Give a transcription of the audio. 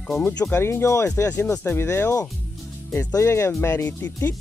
Con mucho cariño estoy haciendo este video. Estoy en el merititito.